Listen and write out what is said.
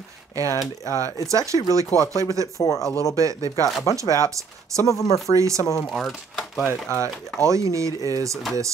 And it's actually really cool. I played with it for a little bit. They've got a bunch of apps. Some of them are free, some of them aren't. But all you need is this.